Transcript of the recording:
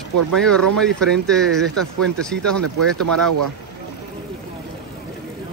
Por medio de Roma hay diferentes de estas fuentecitas donde puedes tomar agua.